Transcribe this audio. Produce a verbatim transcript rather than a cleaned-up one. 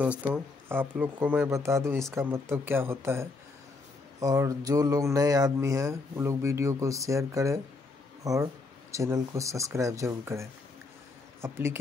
दोस्तों, आप लोग को मैं बता दूं इसका मतलब क्या होता है। और जो लोग नए आदमी हैं वो लोग वीडियो को शेयर करें और चैनल को सब्सक्राइब जरूर करें। एप्लीकेशन।